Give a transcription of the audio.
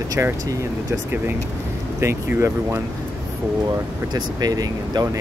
The charity and the JustGiving. Thank you everyone for participating and donating.